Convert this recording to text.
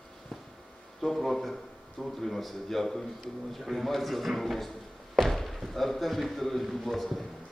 Хто проти? Хто утримався? Дякую, Віктор Іванович. Приймається одноголосно. Артем Вікторович, будь ласка.